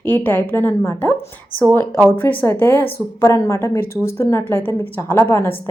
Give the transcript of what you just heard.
ఈ టైప్లోనమాట. So outfits అయితే super అనమాట. మీరు చూస్తున్నట్లయితే మీకు చాలా బాగా నచ్చుతాయి.